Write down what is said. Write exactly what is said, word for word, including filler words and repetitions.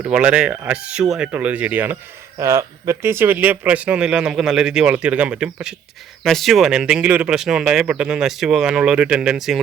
വളരെ അശുവായിട്ടുള്ളൊരു ചെടിയാണ്. ആ, പ്രത്യേകിച്ച് വലിയ പ്രശ്നമൊന്നുമില്ല, നമുക്ക് നല്ല രീതിയിൽ വളർത്തിയെടുക്കാൻ പറ്റും. പക്ഷെ നശിച്ചു പോകാൻ എന്തെങ്കിലും ഒരു പ്രശ്നം ഉണ്ടായാൽ പെട്ടെന്ന് നശിച്ചു പോകാനുള്ള ഒരു ടെൻഡൻസിയും.